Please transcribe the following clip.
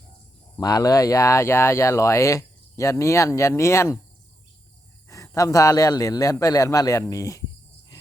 มาเลย อย่าหลอย อย่าเนียน อย่าเนียน ทำท่าแล่นเล่น แล่นไปแล่นมาแล่นหนี